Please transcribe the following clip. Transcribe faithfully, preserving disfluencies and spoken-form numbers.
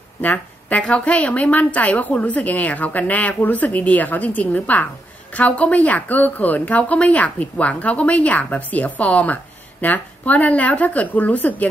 นะแต่เขาแค่ยังไม่มั่นใจว่าคุณรู้สึกยังไงกับเขากันแน่ คุณรู้สึกดีๆกับเขาจริง ๆ หรือเปล่า เขาก็ไม่อยากเก้อเขิน เขาก็ไม่อยากผิดหวัง เขาก็ไม่อยากแบบเสียฟอร์มอะนะ เพราะนั้นแล้วถ้าเกิดคุณรู้สึกยัง